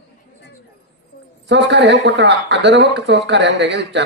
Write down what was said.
ಸಂಸ್ಕಾರ ಹೆಂಗ್ ಕೊಟ್ಟಾಳ? ಆ ಗರ್ವಕ್ಕೆ ಸಂಸ್ಕಾರ ಹೆಂಗಾಗ್ಯದ ವಿಚಾರ.